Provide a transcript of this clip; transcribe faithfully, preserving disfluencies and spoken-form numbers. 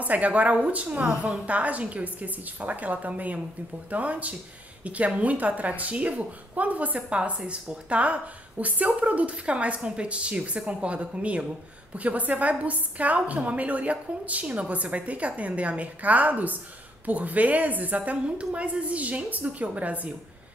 Consegue. Agora, a última vantagem que eu esqueci de falar, que ela também é muito importante e que é muito atrativo, quando você passa a exportar, o seu produto fica mais competitivo. Você concorda comigo? Porque você vai buscar o que é uma melhoria contínua. Você vai ter que atender a mercados, por vezes, até muito mais exigentes do que o Brasil.